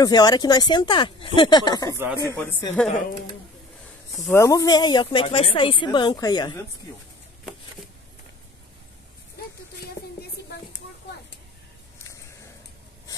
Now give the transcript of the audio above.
Ver a hora que nós sentar. Todo parafusado, você pode sentar um... Vamos ver aí, ó, como é que vai sair esse banco aí, ó. 200 quilos. Tu ia vender esse banco por quanto?